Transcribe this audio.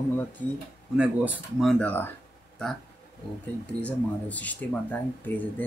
Que o negócio manda lá, tá? O que a empresa manda, é o sistema da empresa.